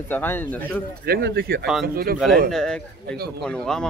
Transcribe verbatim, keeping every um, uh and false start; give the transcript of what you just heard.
Jetzt da rein in das Schiff, Drängeln sich hier einfach so fahren zum davor. Dreiländereck, zum Panorama.